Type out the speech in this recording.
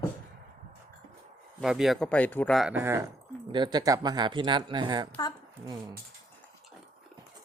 บาเบียก็ไปธุระนะฮะ เดี๋ยวจะกลับมาหาพี่นัทนะฮะ ครับ อืม